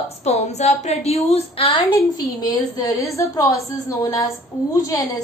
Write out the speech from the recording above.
Sperms are produced, and in females there is a process known as oogenesis.